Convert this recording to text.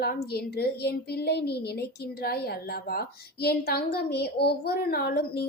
என்று என் பிள்ளை நீ நினைக்கின்றாய் அல்லவா? என் தங்கமே, ஒவ்வொரு நாளும் நீ